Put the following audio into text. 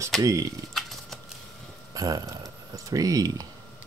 USB 3.